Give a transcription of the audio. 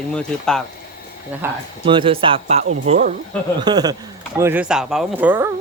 มือถือปาก นะคะมือถือสากปากอมหัว มือถือสากปากอมหัว